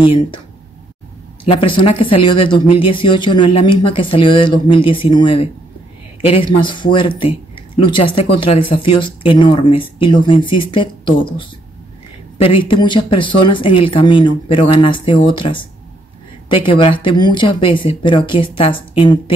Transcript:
La persona que salió del 2018 no es la misma que salió del 2019. Eres más fuerte, luchaste contra desafíos enormes y los venciste todos. Perdiste muchas personas en el camino, pero ganaste otras. Te quebraste muchas veces, pero aquí estás entera.